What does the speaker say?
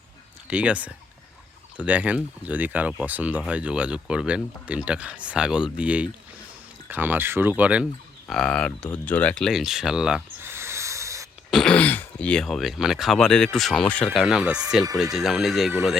ঠিক আছে। তো দেখেন, যদি কারো পছন্দ হয় যোগাযোগ করবেন। তিনটা ছাগল দিয়েই খামার শুরু করেন, আর ধৈর্য রাখলে ইনশাল্লাহ ইয়ে হবে। মানে খাবারের একটু সমস্যার কারণে আমরা সেল করেছি। যেমন এই যে এগুলো।